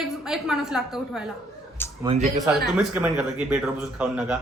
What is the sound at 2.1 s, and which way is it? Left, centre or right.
Speech, centre.